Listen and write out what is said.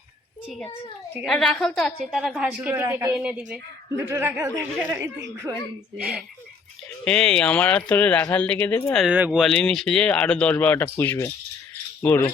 ঠিক আছে। ঠিক আর রাখাল তো আছে, তারা ঘাস কেটে কেটে এনে দিবে। দুটো রাখাল থাকবে আর আমি গোয়ালিনি সেজে যাবো। এই আমার আর তোরে রাখাল ডেকে দেবে, আর এরা গোয়ালিনি সেজে আরো 10-12টা পুষবে গরু।